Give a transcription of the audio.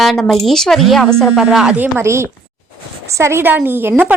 நம்ம ஈஸ்வரியே அவசரப்படுறா. அதே மாதிரி சரிடா நீ என்ன